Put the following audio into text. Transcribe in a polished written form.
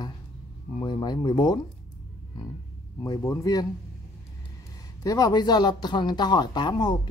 Mười mấy, 14. 14 viên. Thế và bây giờ là người ta hỏi 8 hộp.